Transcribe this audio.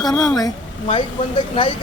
करणार नाही. माईक बंद नाही.